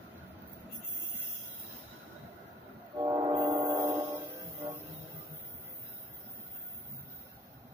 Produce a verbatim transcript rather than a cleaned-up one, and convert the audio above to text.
(no speech)